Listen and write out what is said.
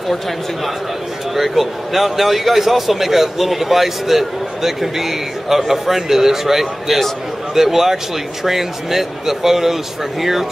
4 times zoom. Very cool. Now you guys also make a little device that can be a friend to this, right? Yes. That will actually transmit the photos from here.